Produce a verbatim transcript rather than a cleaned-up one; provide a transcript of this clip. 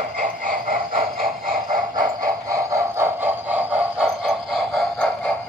(no speech)